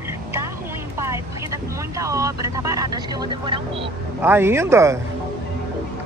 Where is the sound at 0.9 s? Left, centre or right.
Centre.